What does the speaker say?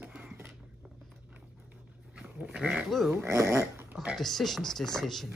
Oh, there's blue. Oh, decisions, decisions.